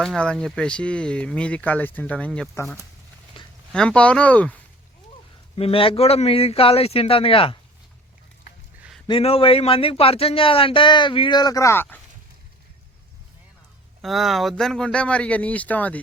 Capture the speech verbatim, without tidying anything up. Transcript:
కాదని చెప్పేసి మీది కాలేజ్ తింటానని చెప్తాను. ఏం పవను, మీ మేక కూడా మీది కాలేజ్ తింటానుగా. నేను వెయ్యి మందికి పరిచయం చేయాలంటే వీడియోలకు రా. ఆ, వద్దనుకుంటే మరి ఇక నీ ఇష్టం అది.